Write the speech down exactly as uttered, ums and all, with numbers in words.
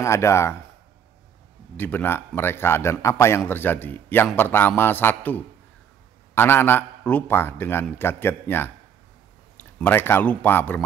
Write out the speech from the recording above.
Ada di benak mereka dan apa yang terjadi? Yang pertama, satu, anak-anak lupa dengan gadgetnya. Mereka lupa bermain.